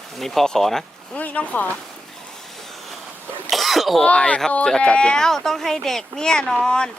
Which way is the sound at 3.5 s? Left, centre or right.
Centre.